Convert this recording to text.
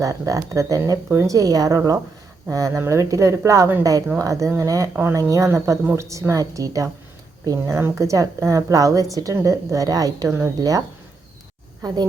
അത്ര തന്നെ എപ്പോഴും ചെയ്യാറുള്ളൂ. നമ്മളെ വീട്ടിലൊരു പ്ലാവ് ഉണ്ടായിരുന്നു, അതിങ്ങനെ ഉണങ്ങി വന്നപ്പോൾ അത് മുറിച്ച് മാറ്റിയിട്ടാണ്. പിന്നെ നമുക്ക് പ്ലാവ് വെച്ചിട്ടുണ്ട്, ഇതുവരെ ആയിട്ടൊന്നുമില്ല. അതിന്റെ.